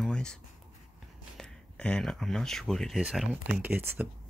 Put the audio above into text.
Noise. And I'm not sure what it is. I don't think it's the